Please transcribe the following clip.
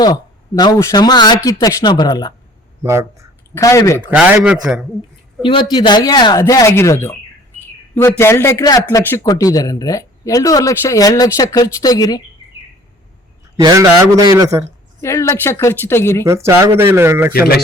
ನಾವು ಶ್ರಮ ಹಾಕಿದ ತಕ್ಷಣ ಬರಲ್ಲ, ಕಾಯ್ಬೇಕು. ಕಾಯ್ಬೇಕು ಸರ್. ಇವತ್ತಿದಾಗೆ ಅದೇ ಆಗಿರೋದು. ಇವತ್ತು 2 ಎಕರೆ 10 ಲಕ್ಷಕ್ಕೆ ಕೊಟ್ಟಿದ್ದಾರೆ ಅಂದ್ರೆ 2.5 ಲಕ್ಷ, 2 ಲಕ್ಷ ಖರ್ಚು ತೆಗೀರಿ. ಎರಡು ಆಗುದೇ ಇಲ್ಲ ಸರ್. 2 ಲಕ್ಷ ಖರ್ಚು ತೆಗೀರಿ. ಖರ್ಚು ಆಗುದೇ ಇಲ್ಲ 2 ಲಕ್ಷ.